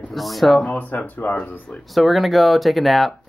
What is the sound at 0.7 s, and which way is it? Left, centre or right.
Speech, left.